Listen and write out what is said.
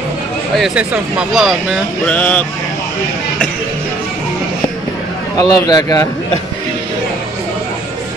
Oh yeah, say something for my vlog, man. What up? I love that guy.